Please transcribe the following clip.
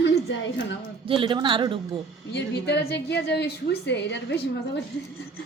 যাই না। জেল এটা মানে আরো ঢুকবো। এর ভিতরে যে গিয়া যে ওই শুইছে, এটার বেশি মজা লাগে।